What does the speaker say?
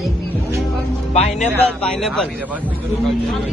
Pineapple, pineapple.